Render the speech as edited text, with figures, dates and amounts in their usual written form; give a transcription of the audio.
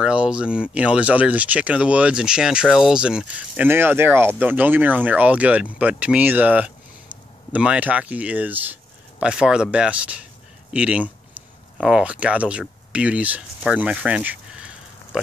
And you know, there's chicken of the woods and chanterelles, and they're all, don't get me wrong, they're all good. But to me, the maitake is by far the best eating. Oh God, those are beauties. Pardon my French.